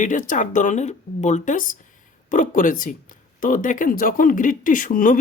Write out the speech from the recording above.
গ্রিডে চার ধরনের ভোল্টেজ প্রয়োগ করেছি। তো দেখেন, যখন গ্রিডটি শূন্য।